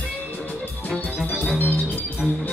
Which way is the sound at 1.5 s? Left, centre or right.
Left.